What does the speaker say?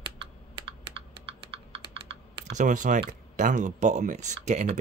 It's almost like down at the bottom it's getting a bit.